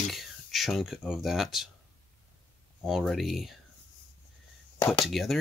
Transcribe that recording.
Chunk of that already put together.